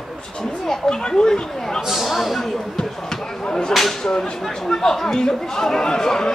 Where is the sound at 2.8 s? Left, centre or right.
Centre.